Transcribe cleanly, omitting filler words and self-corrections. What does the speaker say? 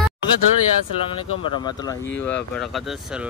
Oke dulur ya, assalamualaikum warahmatullahi wabarakatuh.